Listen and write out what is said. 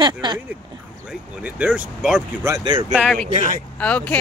There ain't a great one. There's barbecue right there. Bill Barbecue. Yeah, Okay.